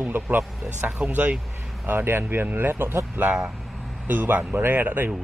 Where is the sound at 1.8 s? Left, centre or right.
Right.